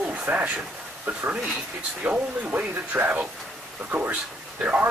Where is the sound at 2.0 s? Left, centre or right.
Right.